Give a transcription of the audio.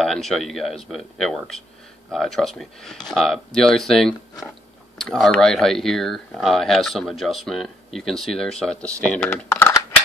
And show you guys, but it works. Trust me. The other thing, our ride height here has some adjustment. You can see there, so at the standard